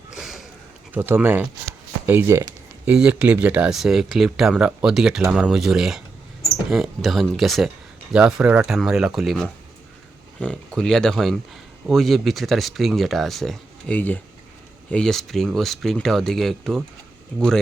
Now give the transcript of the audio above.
প্রথমে এই যে ক্লিপ যেটা আছে, এই ক্লিপটা আমরা ওদিকে ঠেলা মারমু জোরে। হ্যাঁ, দেখুন গেছে, যাওয়ার পরে ওরা টান মারিলা খুলিমু। হ্যাঁ, খুলিয়া দেখুন ওই যে ভিতরে তার স্প্রিং যেটা আছে, এই যে স্প্রিং, ও স্প্রিংটা ওদিকে একটু ঘুরে।